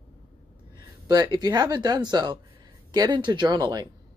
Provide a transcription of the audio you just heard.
But if you haven't done so, get into journaling.